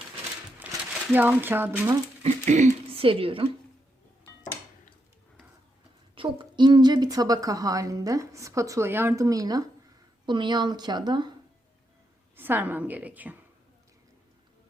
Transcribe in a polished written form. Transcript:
Yağlı kağıdımı seriyorum. Çok ince bir tabaka halinde spatula yardımıyla bunu yağlı kağıda sermem gerekiyor.